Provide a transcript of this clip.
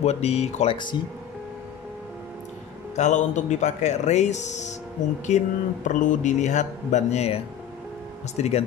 Buat di koleksi. Kalau untuk dipakai race mungkin perlu dilihat bannya ya, mesti diganti.